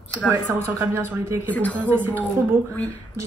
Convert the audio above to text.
Ouais, ça ressort grave bien sur l'été avec les pompons, c'est trop beau. Oui.